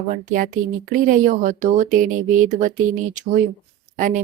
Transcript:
ત્યાંથી નીકળી રહ્યો હતો. તેણે વેદવતીને જોયું અને